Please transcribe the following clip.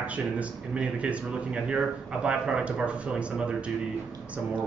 Action in many of the cases we're looking at here, a byproduct of our fulfilling some other duty, some moral.